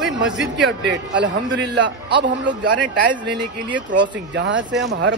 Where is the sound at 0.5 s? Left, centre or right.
Right.